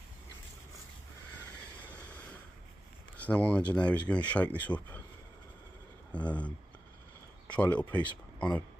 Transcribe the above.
So then what I'm going to do now is going to shake this up. Try a little piece on a